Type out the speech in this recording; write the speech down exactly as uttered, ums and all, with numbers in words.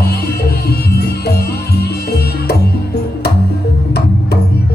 (no speech)